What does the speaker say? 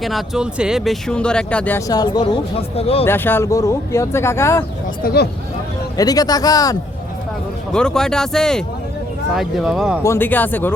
কেনা চলছে। বেশ সুন্দর একটা দেশাল গরু, দেশাল গরু। কি হচ্ছে কাকা? এদিকে তাকান। গরু কয়টা আছে? বাবা। কোন দিকে আছে গরু?